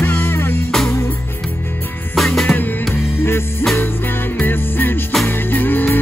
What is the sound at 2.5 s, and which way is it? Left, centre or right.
Music, left.